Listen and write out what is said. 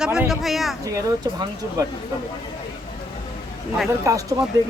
ভাঙ্গা ভাইয়া? জি, এটা হচ্ছে ভাঙচুর বাটি বলে। আমাদের কাস্টমার।